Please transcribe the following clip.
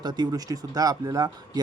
अतिवृष्टीसुद्धा आपल्याला.